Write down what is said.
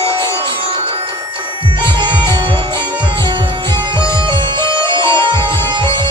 (no speech)